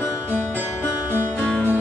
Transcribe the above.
(no speech)